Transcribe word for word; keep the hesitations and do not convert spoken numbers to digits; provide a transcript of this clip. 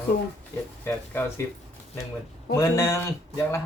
สูง เจ็ดแปดเก้าสิบหนึ่งหมื่นหมื่นหนึ่งยังละ